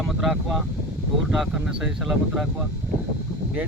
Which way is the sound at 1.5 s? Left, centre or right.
Centre.